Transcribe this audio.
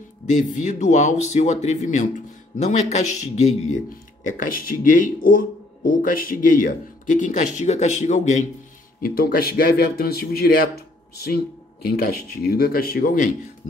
Devido ao seu atrevimento. Não é castiguei-lhe, é castiguei-o ou castiguei-a. Porque quem castiga, castiga alguém. Então, castigar é verbo transitivo direto. Sim, quem castiga, castiga alguém.